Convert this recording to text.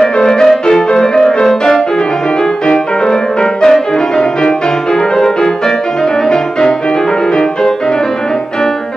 (no speech)